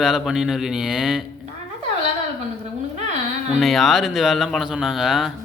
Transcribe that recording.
வேலை பண்ணின்னு இருக்க நீ. நான் என்ன தேவையில்லாத வேலை பண்ணுக்கிறேன் உனக்குன்னா? உன்னை யார் இந்த வேலைலாம் பண்ண சொன்னாங்க?